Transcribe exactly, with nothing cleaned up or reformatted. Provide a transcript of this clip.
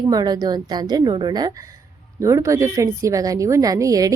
ಮಾಡೋದು ಅಂತ ಅಂದರೆ ನೋಡೋಣ. ನೋಡ್ಬೋದು ಫ್ರೆಂಡ್ಸ್, ಇವಾಗ ನೀವು ನಾನು ಎರಡು.